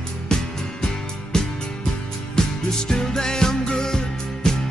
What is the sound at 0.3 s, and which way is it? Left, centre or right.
Music, left.